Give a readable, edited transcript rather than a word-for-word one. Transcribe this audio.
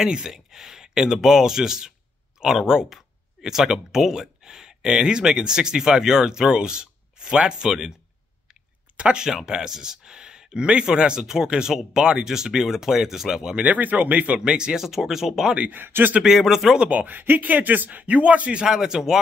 Anything. And the ball's just on a rope. It's like a bullet. And he's making 65-yard throws, flat-footed, touchdown passes. Mayfield has to torque his whole body just to be able to play at this level. I mean, every throw Mayfield makes, he has to torque his whole body just to be able to throw the ball. He can't just, you watch these highlights and watch.